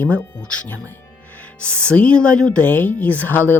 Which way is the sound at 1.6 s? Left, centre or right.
Centre.